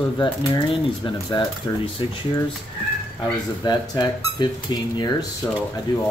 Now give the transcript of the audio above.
A veterinarian. He's been a vet 36 years. I was a vet tech 15 years, so I do all.